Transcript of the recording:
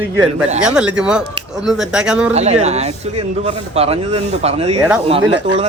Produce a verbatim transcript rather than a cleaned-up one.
പറ്റിക്കാന്നല്ല, ചുമ്മാ ഒന്ന് സെറ്റാക്കാന്ന് പറഞ്ഞിരിക്കുവായിരുന്നു. ആക്ച്വലി എന്ത് പറഞ്ഞിട്ട് പറഞ്ഞത് എന്ത് പറഞ്ഞത്? എടാ, ഒന്നുമില്ല.